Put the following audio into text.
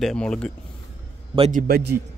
മുളക് ബജ്ജി ബജ്ജി.